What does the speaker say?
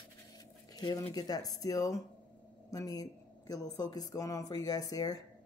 Okay, let me get that still. Let me get a little focus going on for you guys there.